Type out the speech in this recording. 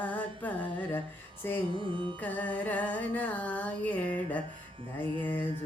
పరాత్పర Shankara నాయడ దయజ.